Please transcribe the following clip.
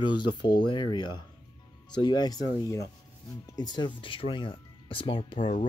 It was the full area. So you accidentally, you know, instead of destroying a small part of